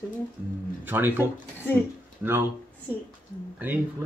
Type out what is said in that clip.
24? Sì. No. Sì. I need.